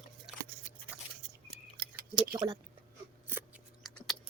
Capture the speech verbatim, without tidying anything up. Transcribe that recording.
Hindi, chocolate.